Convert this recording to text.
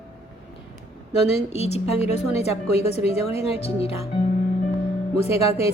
너는 이 지팡이를 손에 잡고 이것으로 이적을 행할지니라. 모세가 그의